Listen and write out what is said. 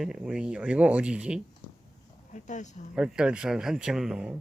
우리 이거 어디지? 팔달산. 팔달산 산책로.